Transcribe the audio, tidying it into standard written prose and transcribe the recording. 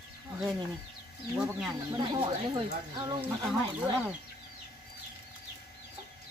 เลยนี่นี่หัวบักใหญ่ มันห่อเลยเฮ้ย เอาลง มันก็ห่อแล้วเลย